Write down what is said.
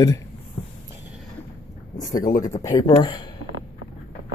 Let's take a look at the paper.